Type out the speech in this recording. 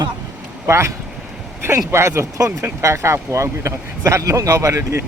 ปลา ทั้งปลาสดท่งทั้งปลาคาบขวางพี่น้องสั่นลงเอาไปดี